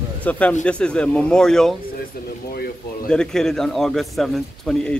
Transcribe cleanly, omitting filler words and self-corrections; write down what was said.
So family, this is a memorial. So it's the memorial for like dedicated on August 7th, 2018.